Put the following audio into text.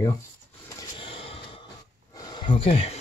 You go. Okay.